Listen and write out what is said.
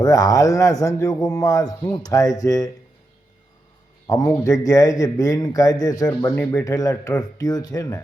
હવે હાલના સંજોગોમાં શું થાય છે, અમુક જગ્યાએ જે બિનકાયદેસર બની બેઠેલા ટ્રસ્ટીઓ છે ને.